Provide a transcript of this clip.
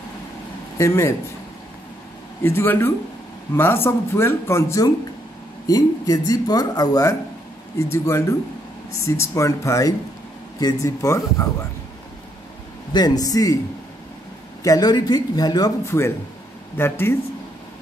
MF is equal to mass of fuel consumed in kg per hour is equal to 6.5 kg per hour. Then C, calorific value of fuel, that is